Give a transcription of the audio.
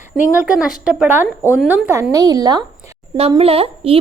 നിങ്ങൾക്ക് നഷ്ടപ്പെടാൻ ഒന്നും തന്നെയില്ല. നമ്മൾ ഈ